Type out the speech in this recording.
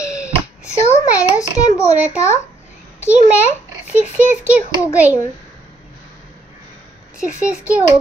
सो मैंने उस टाइम बोला था कि मैं 6 इयर्स की हो गई हूँ, 6 इयर्स की हो।